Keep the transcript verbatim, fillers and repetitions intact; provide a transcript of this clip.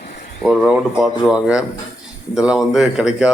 ஒரு ரவுண்டு பார்த்துட்டு வாங்க. இதெல்லாம் வந்து கிடைக்காத.